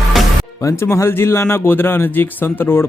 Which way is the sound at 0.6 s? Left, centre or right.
Left.